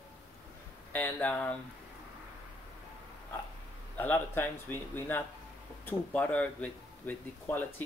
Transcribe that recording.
And a lot of times we're not too bothered with the quality